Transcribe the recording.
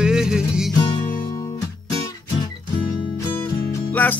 Last